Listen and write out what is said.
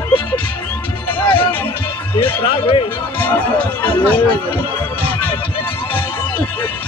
E trago, ei.